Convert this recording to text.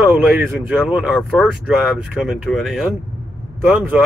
So, ladies and gentlemen, our first drive is coming to an end. Thumbs up.